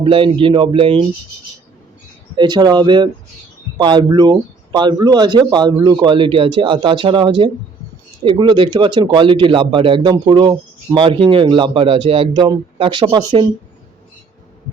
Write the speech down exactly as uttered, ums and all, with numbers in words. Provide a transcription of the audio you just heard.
Opaline, green opaline, এছাড়া হবে পার blue, পার blue আছে, পার ব্লু কোয়ালিটি আছে। আর তাছাড়া হচ্ছে এগুলো দেখতে পাচ্ছেন কোয়ালিটি লাভবার্ড, একদম পুরো মার্কিংয়ের লাভবার্ড আছে, একদম একশো পার্সেন্ট।